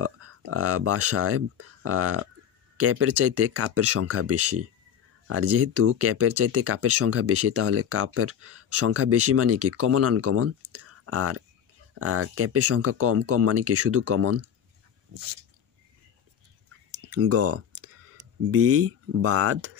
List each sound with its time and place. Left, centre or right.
0.0 s speech: right
17.0 s a sound: right
18.5 s speech: right